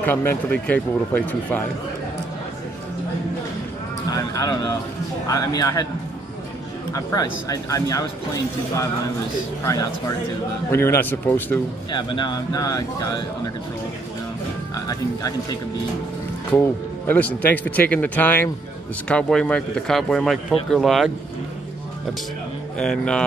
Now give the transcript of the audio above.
Become mentally capable to play 2-5? I don't know. I mean, I was playing 2-5 when it was probably not smart to, but when you were not supposed to. Yeah, but now I got it under control. You know, I can take a beat. Cool. Hey, listen, thanks for taking the time. This is Cowboy Mike with the Cowboy Mike Poker Log, and.